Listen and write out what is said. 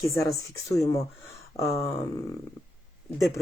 Зараз фіксуємо, де.